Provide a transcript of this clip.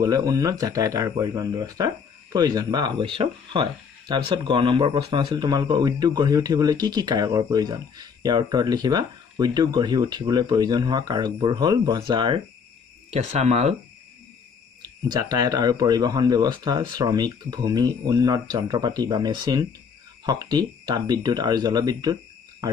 উন্নত যাতায়াত আৰু পৰিবহণ ব্যৱস্থাৰ প্ৰয়োজন বা আৱশ্যক হয়। তাৰপিছত গ নম্বৰ প্ৰশ্ন আছিল তোমালোকৰ, উদ্যোগ গঢ়ি উঠিবলৈ কি কি কাৰকৰ প্ৰয়োজন? ইয়াৰ উত্তৰত লিখিবা, উদ্যোগ গঢ়ি উঠিবলৈ প্ৰয়োজন হোৱা কাৰকবোৰ হ'ল বজাৰ, কেঁচামাল, যাতায়াত আৰু পৰিবহণ ব্যৱস্থা, শ্ৰমিক, ভূমি, উন্নত যন্ত্ৰপাতি বা মেচিন, শক্তি, তাপ বিদ্যুৎ আৰু জলবিদ্যুৎ।